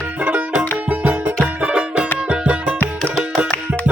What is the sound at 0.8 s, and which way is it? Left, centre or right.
Music, right.